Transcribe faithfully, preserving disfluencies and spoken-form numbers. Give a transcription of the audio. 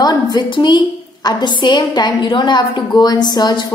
Learn with me at the same time. You don't have to go and search for.